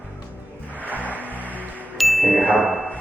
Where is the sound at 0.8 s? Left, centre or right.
Right.